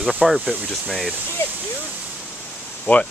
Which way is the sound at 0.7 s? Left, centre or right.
Centre.